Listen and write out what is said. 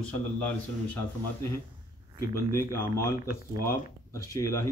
सल्लल्लाहु अलैहि वसल्लम इरशाद फरमाते हैं कि बंदे के अमाल का सवाब अर्श इलाही।